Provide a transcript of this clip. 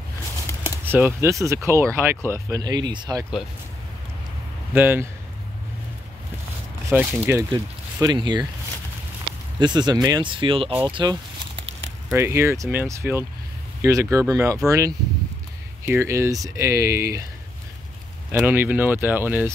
So this is a Kohler Highcliff, an 80s Highcliff. Then, if I can get a good footing here, this is a Mansfield Alto. Right here, it's a Mansfield. Here's a Gerber Mount Vernon. Here is a, I don't even know what that one is.